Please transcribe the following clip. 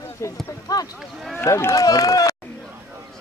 Patrz. Strzelił, dobra.